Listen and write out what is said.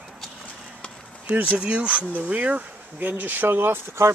Here's a view from the rear. Again, just showing off the car.